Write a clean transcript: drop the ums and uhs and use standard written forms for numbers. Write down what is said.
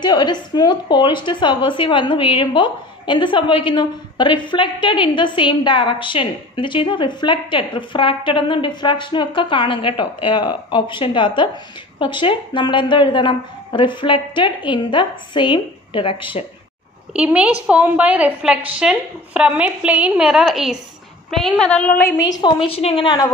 ഒരു smooth polished സർഫസിൽ വന്ന് വീഴുമ്പോൾ എന്ത് സംഭവിക്കുന്നു? Reflected in the same direction. എന്ത് ചെയ്യുന്നു? റിഫ്ലക്റ്റഡ്, റിഫ്രാക്റ്റഡ് എന്നും ഡിഫ്രാക്ഷനും ഒക്കെ കാണും കേട്ടോ ഓപ്ഷന്റെ അകത്ത്. പക്ഷേ നമ്മളെന്തോ എഴുതണം? Reflected in the same direction. Image form by reflection from a plane mirror is. Plane മിററിലുള്ള image formation എങ്ങനെയാണ്?